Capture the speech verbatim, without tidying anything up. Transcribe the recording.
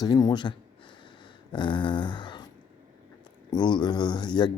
То він може е, л- е, як.